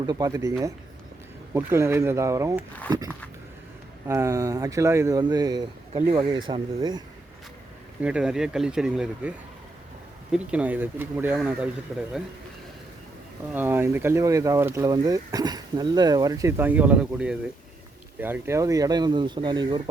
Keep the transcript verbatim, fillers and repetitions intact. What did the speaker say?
விட்டு பார்த்துட்டீங்க. முட்கள் நிறைந்த தாவரம். ஆக்சுவலாக இது வந்து கள்ளி வகையை சார்ந்தது. எங்கிட்ட நிறைய கள்ளி செடிகள் இருக்குது. பிரிக்கணும், இதை பிரிக்க முடியாமல் நான் தவிச்சிட்டு கிடக்கிறேன். இந்த கள்ளி வகை தாவரத்தில் வந்து நல்ல வறட்சி தாங்கி வளரக்கூடியது. யார்கிட்டையாவது இடம் இருந்ததுன்னு சொன்னால் நீங்கள் ஒரு.